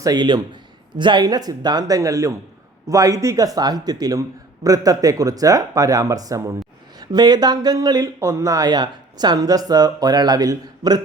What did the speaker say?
ജൈന സിദ്ധാന്തങ്ങളിലും വൈദിക സാഹിത്യത്തിലും വൃത്തത്തെക്കുറിച്ച് പരാമർശമുണ്ട്. വേദാംഗങ്ങളിൽ ഒന്നായ ഛന്ദസ് ഒരളവിൽ.